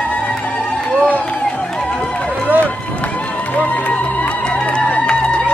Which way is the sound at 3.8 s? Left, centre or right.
Left.